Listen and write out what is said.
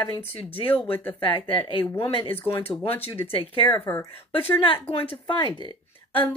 Having to deal with the fact that a woman is going to want you to take care of her, but you're not going to find it.